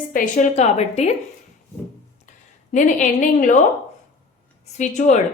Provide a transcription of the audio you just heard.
Special కాబట్టి నేను ఎండింగ్లో స్విచ్ వర్డ్.